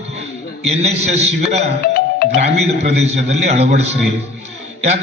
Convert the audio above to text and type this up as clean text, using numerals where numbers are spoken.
NSS ಶಿಬಿರ ಗ್ರಾಮೀಣ ಪ್ರದೇಶದಲ್ಲಿ ಅಳವಡಿಸ್ರಿ. ಯಾಕೆ?